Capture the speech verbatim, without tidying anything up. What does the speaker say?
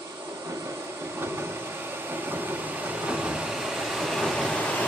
(no speech)